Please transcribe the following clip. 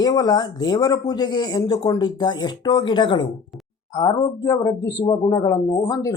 ಕೇವಲ ದೇವರ ಪೂಜೆಗೆ ಎಂದುಕೊಂಡಿದ್ದ ಎಷ್ಟೋ ಗಿಡಗಳು ಆರೋಗ್ಯ ವೃದ್ಧಿಸುವ ಗುಣಗಳನ್ನು ಹೊಂದಿರುತ್ತವೆ.